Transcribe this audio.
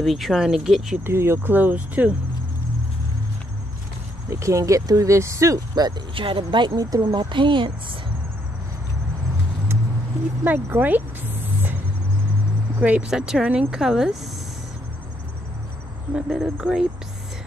They be trying to get you through your clothes too. They can't get through this suit, but they try to bite me through my pants. Here's my grapes. Grapes are turning colors. My little grapes.